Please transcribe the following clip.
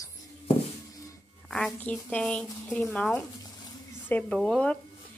Aqui tem limão, cebola.